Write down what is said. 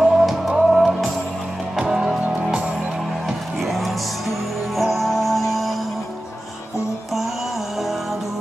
Если я упаду.